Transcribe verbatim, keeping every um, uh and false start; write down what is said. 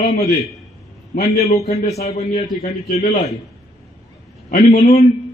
काळामध्ये मान्य लोखंडे साहेबांनी या ठिकाणी केलेलं आहे आणि म्हणून.